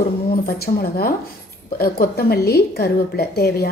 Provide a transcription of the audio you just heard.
ஒரு 3 பச்சை மிளகா, கொத்தமல்லி, கருவேப்பிலை தேவையான.